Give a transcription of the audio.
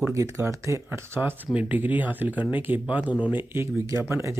और गीतकार थे। अर्थशास्त्र में डिग्री हासिल करने के बाद उन्होंने एक विज्ञापन।